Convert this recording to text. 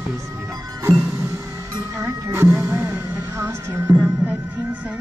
되었습니다. The actors are wearing the costume from 15th century.